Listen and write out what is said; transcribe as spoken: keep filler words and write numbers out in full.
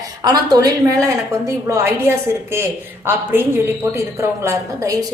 ஆனால் தொழில் மேலே எனக்கு வந்து இவ்வளோ ஐடியாஸ் இருக்குது அப்படின்னு சொல்லி போட்டு இருக்கிறவங்களா இருந்தால் தயவு.